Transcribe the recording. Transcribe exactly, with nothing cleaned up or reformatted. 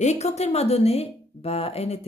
Et quand elle m'a donné, bah, elle n'était